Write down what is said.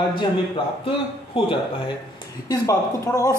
भाज्य हमें प्राप्त हो जाता है। इस बात को थोड़ा और।